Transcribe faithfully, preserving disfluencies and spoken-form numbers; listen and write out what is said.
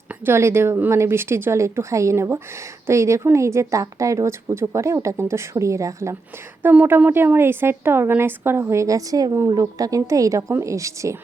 জলে দেব, মানে বৃষ্টির জলে একটু খাইয়ে নেব। তো এই দেখুন, এই যে তাকটায় রোজ পুজো করে ওটা কিন্তু সরিয়ে রাখলাম। তো মোটামুটি আমার এই সাইডটা অর্গানাইজ করা হয়ে গেছে এবং লুকটা কিন্তু এইরকম এসছে।